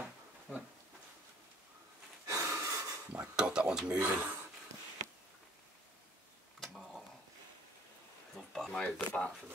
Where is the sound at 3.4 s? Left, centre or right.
Centre.